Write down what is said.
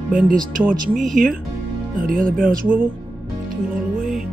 Bend this towards me here. Now the other barrel swivel. Through all the way.